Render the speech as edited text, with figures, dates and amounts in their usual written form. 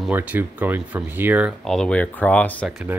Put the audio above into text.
More tube going from here all the way across that connects.